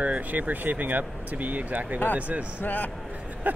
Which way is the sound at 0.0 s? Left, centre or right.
Right.